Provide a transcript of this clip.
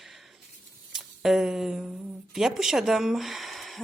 Ja posiadam